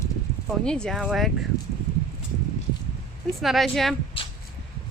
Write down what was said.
Poniedziałek. Więc na razie.